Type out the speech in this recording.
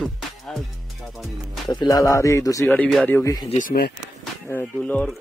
तो फिलहाल आ रही है, दूसरी गाड़ी भी आ रही होगी जिसमें दूल्हा और।